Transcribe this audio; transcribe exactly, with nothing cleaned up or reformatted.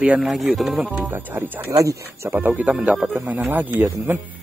Lagi yuk teman-teman, kita cari-cari lagi. Siapa tahu kita mendapatkan mainan lagi ya teman-teman.